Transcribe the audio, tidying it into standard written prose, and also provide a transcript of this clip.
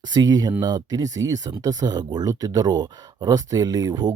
ಸಿಹಿಯನ್ನ ತಿನ್ನಿಸಿ ಸಂತಸಗೊಳ್ಳುತ್ತಿದ್ದರು. ರಸ್ತೆಯಲ್ಲಿ.